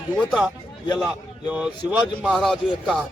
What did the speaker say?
యువత ఇలా శివాజీ మహారాజు యొక్క.